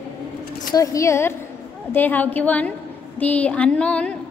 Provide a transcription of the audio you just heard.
So here they have given the unknown.